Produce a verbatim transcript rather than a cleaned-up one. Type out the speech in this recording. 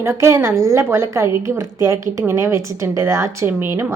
മീനൊക്കെ നല്ല പോലെ കഴുകി വൃത്തിയാക്കിയിട്ട് ഇങ്ങനെ വെച്ചിട്ടുണ്ട്. ആ ചെമ്മീനും.